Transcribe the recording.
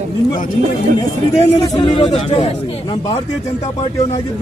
ನಿಮ್ಮ ಹೆಸರಿದೆ ಅನ್ನೋದು ಸುಮ್ಮನಿರೋದಷ್ಟೇ. ನಾನು ಭಾರತೀಯ ಜನತಾ ಪಾರ್ಟಿಯವನಾಗಿದ್ದು.